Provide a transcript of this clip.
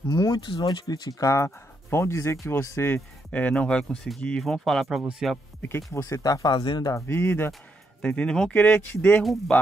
Muitos vão te criticar, vão dizer que você não vai conseguir, vão falar pra você o que que você tá fazendo da vida, tá entendendo? Vão querer te derrubar.